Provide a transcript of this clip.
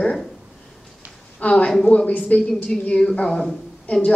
And we'll be speaking to you in just